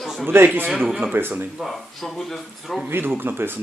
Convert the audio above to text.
Буде якийсь відгук написаний. Да. Що буде зроблено? Відгук написаний.